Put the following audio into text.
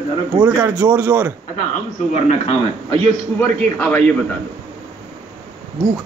बोल कर जोर जोर। अच्छा, हम सुअर ना खावें और ये सुअर के खावा, ये बता दो। गू।